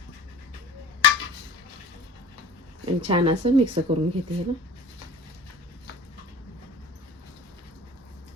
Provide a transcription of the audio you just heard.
आणि छान असं मिक्स करून घेते ह्याला.